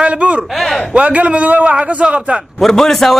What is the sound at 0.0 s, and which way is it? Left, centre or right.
A man's voice, right.